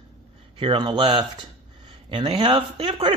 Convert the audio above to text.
Here on the left, and they have quite a